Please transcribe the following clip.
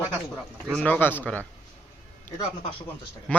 কাজ করা আপনার, রুন্নাও কাজ করা। এটা আপনার 550 টাকা।